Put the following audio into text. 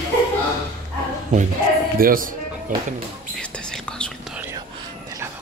Bueno, Dios. Este es el consultorio de la